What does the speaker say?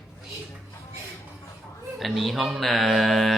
อันนี้ห้องน้